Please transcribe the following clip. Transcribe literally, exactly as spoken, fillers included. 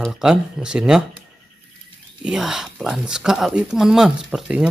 Nyalakan mesinnya. Iya, pelan sekali teman-teman. Sepertinya.